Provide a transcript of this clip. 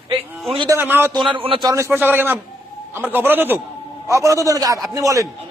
উনি যদি আমার মা হতো, ওনার চরণ স্পর্শ করা আমার কি অপরাধ হতো? অপরাধ হতো নাকি? আপনি বলেন।